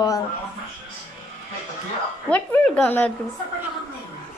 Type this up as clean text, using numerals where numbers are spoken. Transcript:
What we're gonna do?